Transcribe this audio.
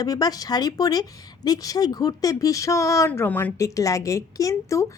বা শাড়ি পরে রিকশায় ঘুরতে ভীষণ রোমান্টিক লাগে, কিন্তু।